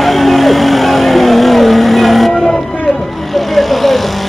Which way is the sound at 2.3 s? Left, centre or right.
Centre.